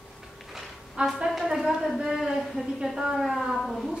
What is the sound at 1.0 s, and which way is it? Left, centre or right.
Speech, right.